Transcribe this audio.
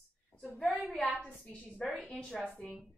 So very reactive species, very interesting.